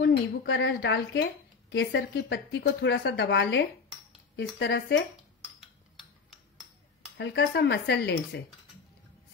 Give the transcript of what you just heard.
नींबू का रस डाल के केसर की पत्ती को थोड़ा सा दबा ले, इस तरह से हल्का सा मसल ले इसे।